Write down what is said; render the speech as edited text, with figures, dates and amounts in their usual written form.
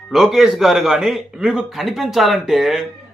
లోకేష్ గారు కానీ మీకు కనిపించాలంటే